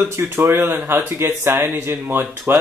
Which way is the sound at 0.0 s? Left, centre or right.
Right.